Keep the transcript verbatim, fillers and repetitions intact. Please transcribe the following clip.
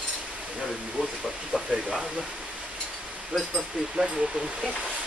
D'ailleurs, le niveau, c'est pas tout à fait grave. Là, je passe les plaques, vous retournez.